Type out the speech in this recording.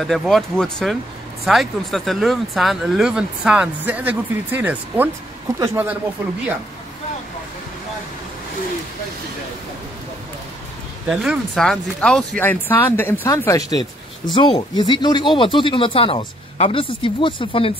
Der Wortwurzeln zeigt uns, dass der Löwenzahn sehr, sehr gut für die Zähne ist. Und guckt euch mal seine Morphologie an. Der Löwenzahn sieht aus wie ein Zahn, der im Zahnfleisch steht. So, ihr seht nur die Oberhaut, so sieht unser Zahn aus. Aber das ist die Wurzel von den